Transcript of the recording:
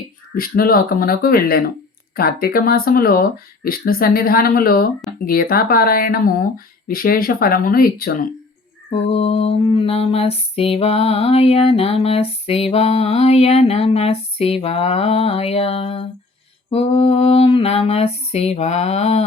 విష్ణులోకమునకు వెళ్ళెను. కార్తీక మాసములో విష్ణు సన్నిధానములో గీతాపారాయణము విశేష ఫలమును ఇచ్చును. ఓం నమః శివాయ, నమః శివాయ, నమః శివాయ. ఓం నమః శివాయ.